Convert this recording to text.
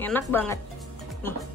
Enak banget. Nih.